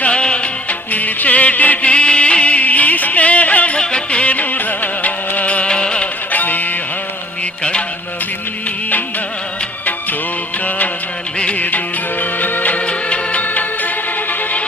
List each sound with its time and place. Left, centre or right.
0.0 s music: left
0.9 s music: left
3.8 s music: left
6.3 s music: left
7.6 s music: left
10.6 s music: left
12.8 s music: left
13.4 s music: left